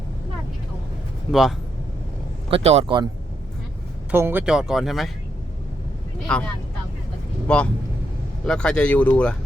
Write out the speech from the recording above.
บ้านพี่ธง บ่ก็จอดก่อน ธงก็จอดก่อนใช่ไหม วิ่งงานตามปกติ บอแล้วใครจะอยู่ดูล่ะ?